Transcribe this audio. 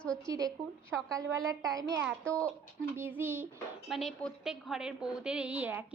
হচ্ছি দেখুন, সকালবেলার টাইমে এত বিজি, মানে প্রত্যেক ঘরের বউদের এই একই।